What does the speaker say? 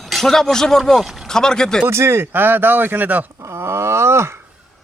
সোজা বসে পড়বো খাবার খেতে। বলছি। হ্যাঁ, দাও, এখানে দাও। আহ।